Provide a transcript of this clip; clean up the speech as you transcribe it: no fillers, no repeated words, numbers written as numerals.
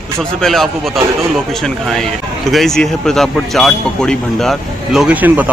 तो सबसे पहले आपको बता देता हूँ लोकेशन कहाँ है ये। तो गाइस ये है प्रतापपुर चाट पकौड़ी भंडार। लोकेशन बता